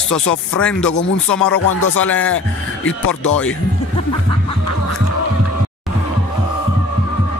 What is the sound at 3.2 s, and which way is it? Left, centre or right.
Speech, centre.